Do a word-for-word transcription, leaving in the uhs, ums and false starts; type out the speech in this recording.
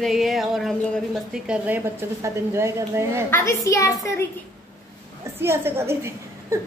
रही है और हम लोग अभी मस्ती कर रहे हैं, बच्चों के साथ एंजॉय कर रहे हैं। अभी सिया से रही थी, सिया से कर रही थी।